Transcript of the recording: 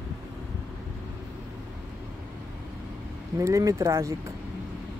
Миллиметражик.